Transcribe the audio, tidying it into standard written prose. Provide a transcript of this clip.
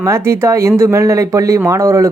ம.தி.த. இந்து மேல்நிலைப்பள்ளி மாணவர்களுக்கு.